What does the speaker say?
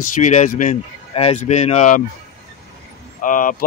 Street has been